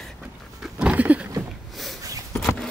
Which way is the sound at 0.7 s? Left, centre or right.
Centre.